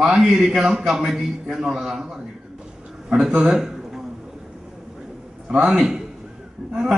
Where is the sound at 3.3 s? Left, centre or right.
Centre.